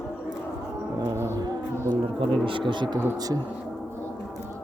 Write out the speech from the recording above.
বন্যার পানি নিষ্কাশিত হচ্ছে।